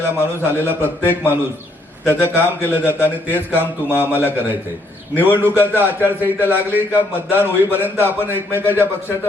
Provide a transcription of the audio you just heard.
माणूस आलेला प्रत्येक माणूस त्याचं काम केलं जातं आणि तेच काम तुम्हा आम्हाला करायचंय. निवडणुकाचा आचारसंहिता लागली का मतदान होईपर्यंत आपण एकमेकाच्या पक्षाचा.